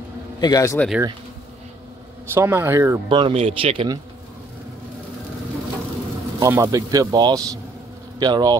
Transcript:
Hey guys, Led here. So I'm out here burning me a chicken on my big Pit Boss. Got it all